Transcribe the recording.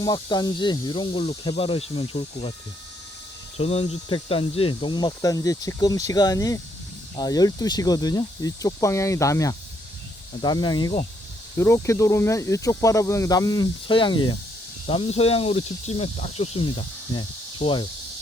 농막단지 이런 걸로 개발하시면 좋을 것 같아요. 전원주택단지, 농막단지. 지금 시간이 12시거든요. 이쪽 방향이 남향이고, 이렇게 돌아오면 이쪽 바라보는 게 남서향이에요. 남서향으로 집 지면 딱 좋습니다. 예, 좋아요.